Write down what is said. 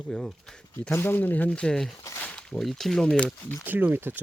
하고요. 이 탐방로는 현재 뭐 2km.